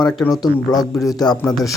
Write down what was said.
একটা নতুন ব্লগ ভিডিওতে আপনাদের।